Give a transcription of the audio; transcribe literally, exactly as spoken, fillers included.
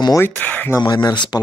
Mă uit, n-am mai mers pe